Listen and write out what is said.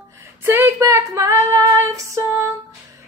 Take back my life song.